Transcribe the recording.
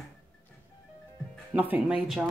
Nothing major.